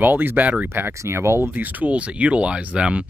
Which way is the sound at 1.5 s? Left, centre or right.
Right.